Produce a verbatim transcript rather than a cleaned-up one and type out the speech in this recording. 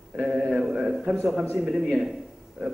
خمسة وخمسين بالمئة.